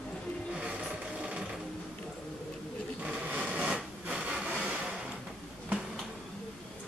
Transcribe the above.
(no speech)